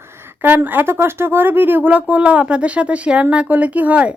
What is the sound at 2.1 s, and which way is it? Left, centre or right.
Speech, right.